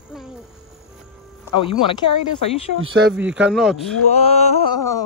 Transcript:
Oh, you want to carry this? Are you sure? You said you cannot. Whoa.